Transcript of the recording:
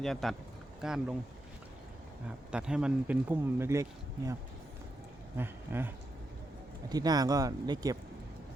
จะตัดก้านลง นะครับตัดให้มันเป็นพุ่มเล็กๆนี่ครับ นะ อาทิตย์หน้าก็ได้เก็บ